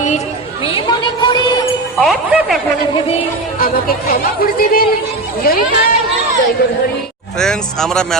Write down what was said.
মেয়ে মনে করে অপ্রকপন ভেবে আমাকে ক্ষমা করে দেবেন। জয় জয় গৌর হরি। ফ্রেন্ডস, আমরা।